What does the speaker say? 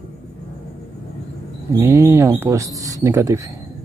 Ini yang pos negatif.